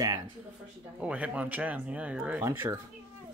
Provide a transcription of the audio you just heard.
Oh, Hitmonchan. Yeah, you're right. Puncher.